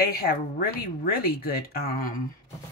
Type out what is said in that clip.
They have really, really good.